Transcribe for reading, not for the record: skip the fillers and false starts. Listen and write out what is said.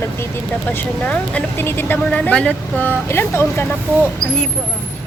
Nagtitinda pa siya ng... Ano tinitinda mo, nanay? Balot po. Ilang taon ka na po? Ano po? Oh.